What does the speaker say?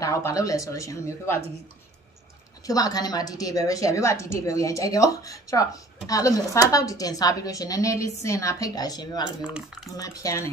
ဒါကိုဘာလုပ်လဲဆိုလို့ရှိရင် လိုမျိုး ဖြိုးပါ ဒီဖြိုးပါအခန်းထဲမှာ ဒီ table ပဲရှိရ။ ဖြိုးပါဒီ table ကိုရမ်းကြိုက်တယ်ဆိုတော့ အဲ့လိုမျိုးအစားတောက်တင်စားပြီးလို့ရှိရင် နည်းနည်းလေးစင်လာဖိတ်တာရှင် ဖြိုးပါလိုမျိုးနည်းနည်းဖြန်းတယ်။